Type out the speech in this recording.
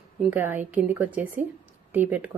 ఇంకా కిందికి వచ్చేసి టీ పెట్టుకుని.